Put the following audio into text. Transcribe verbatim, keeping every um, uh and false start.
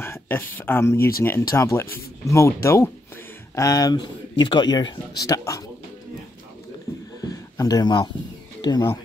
If I'm using it in tablet mode though, um, you've got your sta- I'm doing well, doing well.